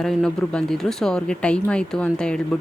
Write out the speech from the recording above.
ಇನ್ನೊಬ್ಬರು ಬಂದಿದ್ದರು. ಸೊ ಅವ್ರಿಗೆ ಟೈಮ್ ಆಯಿತು ಅಂತ ಹೇಳ್ಬಿಟ್ಟು.